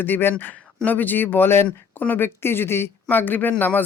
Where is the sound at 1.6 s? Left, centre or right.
Left.